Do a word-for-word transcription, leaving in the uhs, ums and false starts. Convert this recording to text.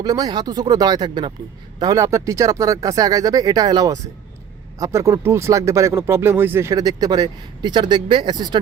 হয়, হাত উঁচু করে দাঁড়ায় থাকবেন আপনি, তাহলে আপনার টিচার আপনার কাছে আগায় যাবে। এটা অ্যালাউ আছে। আপনার কোনো টুলস লাগতে পারে, কোনো প্রবলেম হয়েছে সেটা দেখতে পারে, টিচার দেখবে, অ্যাসিস্ট্যান্ট।